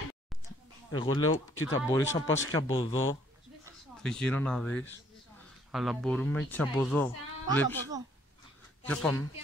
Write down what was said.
Εγώ λέω, κοίτα, μπορείς να πας και από εδώ, τριγύρω να δεις, αλλά μπορούμε και από εδώ. Βλέπεις. Πάμε από εδώ. Για πάμε.